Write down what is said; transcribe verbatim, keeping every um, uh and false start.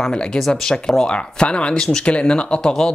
الأجهزة بشكل رائع. فأنا ما عنديش مشكلة ان أنا اتغاضى.